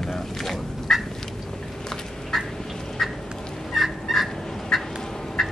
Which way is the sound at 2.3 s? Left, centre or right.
Centre.